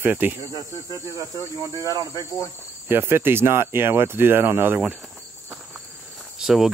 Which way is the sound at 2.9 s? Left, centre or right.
Right.